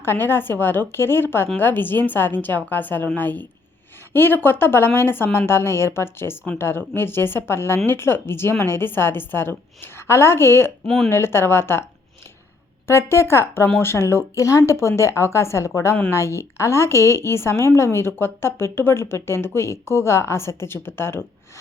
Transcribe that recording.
కన్యరాశి వారు కెరీర్ పరంగా విజయం సాధించే అవకాశాలు ఉన్నాయి. మీరు కొత్త బలమైన సంబంధాలను ఏర్పాటు చేసుకుంటారు. మీరు చేసే పనులన్నింటిలో విజయం అనేది సాధిస్తారు. అలాగే 3 నెలల తర్వాత ప్రత్యేక ప్రమోషన్లు ఇలాంటి పొందే అవకాశాలు కూడా ఉన్నాయి. అలాగే ఈ సమయంలో మీరు కొత్త పెట్టుబడులు పెట్టేందుకు ఎక్కువగా ఆసక్తి చూపుతారు.